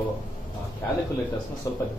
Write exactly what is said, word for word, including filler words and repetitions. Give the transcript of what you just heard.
ಕ್ಯಾಲ್ಕುಲೇಟರ್ಸ್ನ ಸ್ವಲ್ಪ.